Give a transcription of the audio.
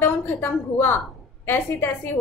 ख़त्म हुआ, ऐसी तैसी।